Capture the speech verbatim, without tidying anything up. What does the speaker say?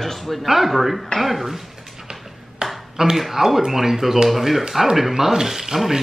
Just would not. I agree. I agree. I mean, I wouldn't want to eat those all the time either. I don't even mind it. I don't even.